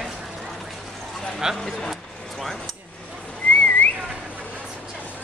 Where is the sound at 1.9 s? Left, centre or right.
Centre.